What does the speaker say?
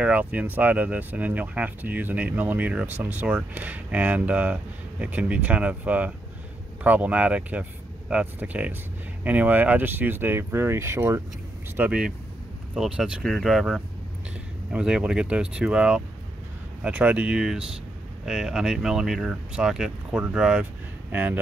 Out the inside of this, and then you'll have to use an 8mm of some sort, and it can be kind of problematic if that's the case. Anyway, I just used a very short stubby Phillips head screwdriver and was able to get those two out. I tried to use an 8mm socket quarter drive, and